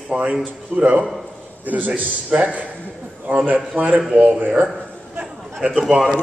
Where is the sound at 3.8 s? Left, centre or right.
Right.